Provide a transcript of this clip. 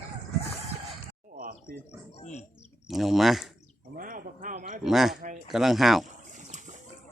เอามา มากำลังห้าว